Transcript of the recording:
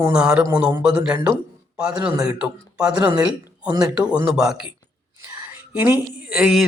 3 6 3 9 2 11 കിട്ടും. 11-ൽ 1 ഇട്ട് 1 ബാക്കി. ഇനി ഈ